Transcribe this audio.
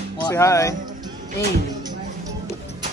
Say hi. Hey.